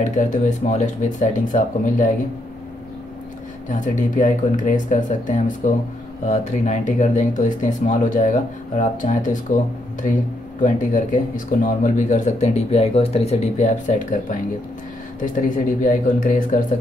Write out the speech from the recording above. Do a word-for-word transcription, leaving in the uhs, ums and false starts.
करते हुए smallest with settings आपको मिल जाएगी, जहाँ से D P I को इंक्रीज़ कर सकते हैं। हम इसको थ्री नाइन्टी कर देंगे तो इसमें स्मॉल हो जाएगा, और आप चाहें तो इसको थ्री ट्वेंटी करके इसको नॉर्मल भी कर सकते हैं D P I को। इस तरीके से D P I आप सेट कर पाएंगे। तो इस तरीके से D P I को इंक्रीज़ कर सकते।